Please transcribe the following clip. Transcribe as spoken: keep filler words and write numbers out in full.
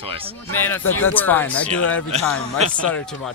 Twice. That, Man, a few words. that's fine. I do it every time. I stutter too much.